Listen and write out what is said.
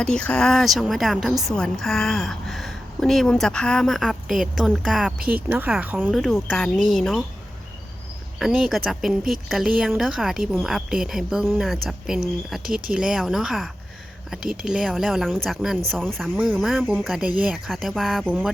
สดีค่ะ ช่องมาดามทำสวนค่ะ วันนี้ผมจะพามาอัปเดตต้นกล้าพริกเนาะค่ะ ของฤดูกาลนี้เนาะ อันนี้ก็จะเป็นพริกกะเหรี่ยงเด้อค่ะ ที่ผมอัปเดตให้เบิ่งน่าจะเป็นอาทิตย์ที่แล้วเนาะค่ะ อาทิตย์ที่แล้วแล้วหลังจากนั้น2-3มื้อมาผมก็ได้แยกค่ะ แต่ว่าผมบ่